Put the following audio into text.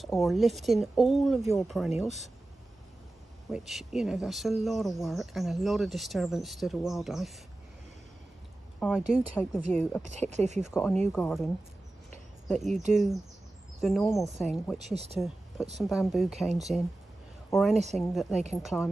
Or lifting all of your perennials, which, you know, that's a lot of work and a lot of disturbance to the wildlife. I do take the view, particularly if you've got a new garden, that you do the normal thing, which is to put some bamboo canes in or anything that they can climb.